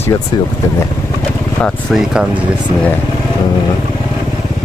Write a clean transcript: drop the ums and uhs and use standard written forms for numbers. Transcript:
が強くてね、暑い感じですね。うん。